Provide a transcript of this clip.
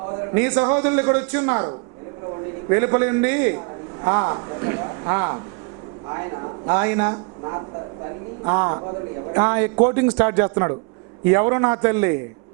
నీ సహోదరులు ఇక్కడ వచ్చి ఉన్నారు, వెలుపలి ఉండి ఆయన కోటింగ్ స్టార్ట్ చేస్తున్నాడు. ఎవరు నా తల్లి?